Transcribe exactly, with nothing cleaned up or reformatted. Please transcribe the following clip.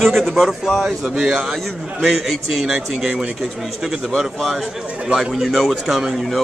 Still get the butterflies? I mean, I, you've made eighteen, nineteen game-winning kicks, but you still get the butterflies? Like when you know what's coming, you know.